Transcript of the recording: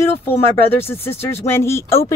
Beautiful, my brothers and sisters, when he opened.